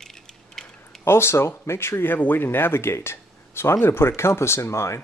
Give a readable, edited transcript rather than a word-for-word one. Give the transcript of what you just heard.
Also, make sure you have a way to navigate. So I'm going to put a compass in mine.